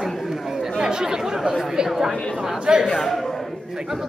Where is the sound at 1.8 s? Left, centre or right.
Right.